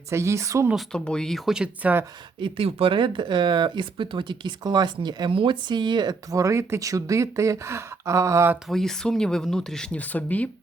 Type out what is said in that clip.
Їй сумно з тобою, їй хочеться йти вперед, іспитувати якісь класні емоції, творити, чудити, а твої сумніви внутрішні в собі.